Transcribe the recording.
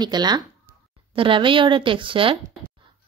பண்ணிக்கலாம். இந்த ரவையோட டெக்ஸ்சர்.